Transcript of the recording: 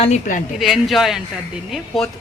Money plant. ఇది enjoy అంటారు దీన్ని.